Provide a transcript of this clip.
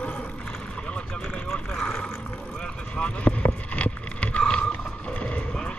يلا جميلة، your turn. Wear this harness.